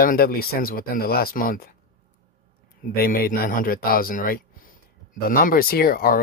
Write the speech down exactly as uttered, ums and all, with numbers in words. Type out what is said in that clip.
Seven Deadly Sins within the last month, they made nine hundred thousand, right? The numbers here are